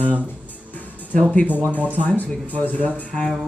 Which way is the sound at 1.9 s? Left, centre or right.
Left.